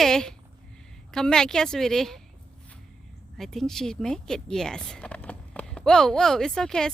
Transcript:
Hey, come back here, sweetie. I think she make it, yes. Whoa, whoa, it's okay.